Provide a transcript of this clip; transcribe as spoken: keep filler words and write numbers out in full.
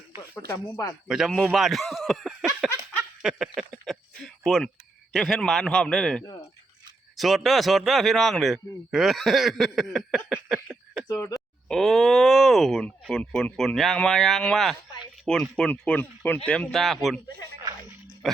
ประจำหมู่บ้าน ประจำหมู่บ้าน พุ่นเก็บเห็นหมานหอมเด้อนี่ เออ โสดเด้อโสดเด้อพี่น้องเด้อ โสด โอ้หุ่นหุ่นหุ่นหุ่นย่างมาย่างมาหุ่นหุ่นหุ่นหุ่นเต็มตาหุ่น